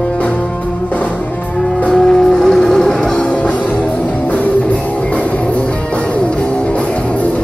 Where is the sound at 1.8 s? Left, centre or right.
Centre.